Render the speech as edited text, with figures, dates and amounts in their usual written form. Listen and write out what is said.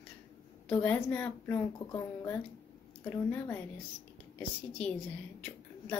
तो गाइस मैं आप लोगों को कहूँगा, कोरोना वायरस एक ऐसी चीज़ है जो अल्लाह।